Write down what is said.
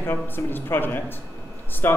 Up somebody's project, start